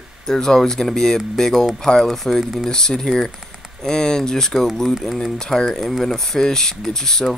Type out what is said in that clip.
There's always going to be a big old pile of food. You can just sit here and just go loot an entire invent of fish, get yourself